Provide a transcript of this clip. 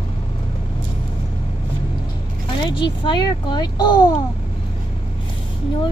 Energy Fire Guard. Oh! No.